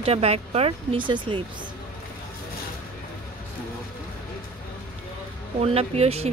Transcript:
এটা back part, নিচে sleeves. ওড়না পিওর।